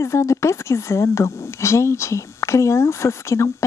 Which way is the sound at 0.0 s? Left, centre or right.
Left.